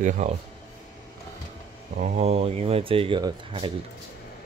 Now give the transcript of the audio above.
这个好了。然后因为这个太。